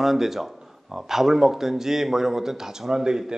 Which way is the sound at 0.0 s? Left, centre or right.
Centre.